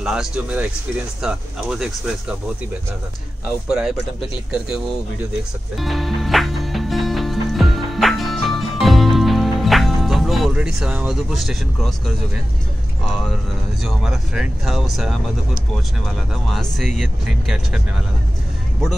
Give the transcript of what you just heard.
Last जो मेरा experience था अवध एक्सप्रेस का, बहुत ही बेकार था। आप ऊपर आई बटन पे क्लिक करके वो वीडियो देख सकते हैं। तो हम लोग already Sawai Madhopur station cross कर चुके हैं और जो हमारा फ्रेंड था वो सवाई माधोपुर पहुंचने वाला था, वहाँ से ये ट्रेन कैच करने वाला था। बट।